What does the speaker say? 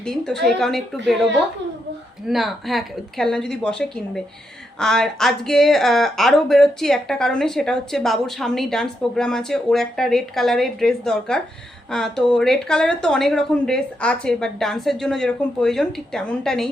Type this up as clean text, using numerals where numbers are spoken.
দিন, তো সেই কারণে একটু বেরোবো। না, হ্যাঁ, খেলনা যদি বসে কিনবে। আর আজকে আরও বেরোচ্ছি একটা কারণে, সেটা হচ্ছে বাবুর সামনেই ডান্স প্রোগ্রাম আছে, ওর একটা রেড কালারের ড্রেস দরকার। তো রেড কালারের তো অনেক রকম ড্রেস আছে, বাট ডান্সের জন্য যেরকম প্রয়োজন ঠিক তেমনটা নেই।